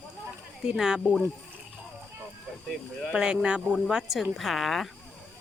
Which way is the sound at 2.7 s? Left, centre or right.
Centre.